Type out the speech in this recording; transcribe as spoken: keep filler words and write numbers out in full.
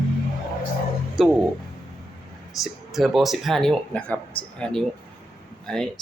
ตู้ เทอร์โบ สิบห้า นิ้วนะครับ สิบห้า นิ้ว ไม้